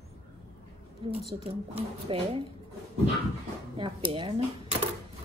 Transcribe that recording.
Pronto, só estamos com o pé e a perna.